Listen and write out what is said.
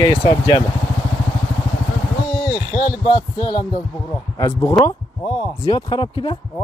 حساب جمع. خیلی بد سیل آمده از بغرا. از بغرا؟ آه. زیاد خراب کده؟